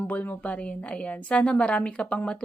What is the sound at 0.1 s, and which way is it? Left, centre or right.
Speech, left.